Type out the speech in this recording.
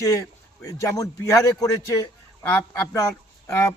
যেমন বিহারে করেছে আপনার।